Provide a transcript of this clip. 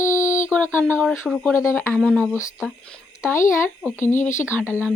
করে কান্না করা শুরু করে দেবে এমন অবস্থা। তাই আর ওকে নিয়ে বেশি ঘাঁটালাম।